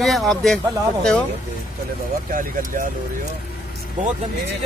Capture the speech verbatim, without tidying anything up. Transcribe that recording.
आप देख सकते हो। चले बाबा क्या निकल हो रही हो, बहुत गंदी चीज।